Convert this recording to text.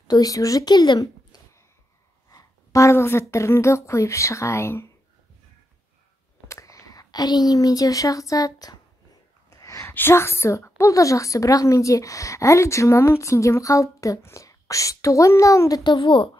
То есть уже келдім. Барлық заттарымды қойып шығайын. Әрине, менде үш-ақ зат. Жақсы, бұл да жақсы, бірақ менде әлі 20 000 теңгем қалыпты. Күшті ғой мынауың до того.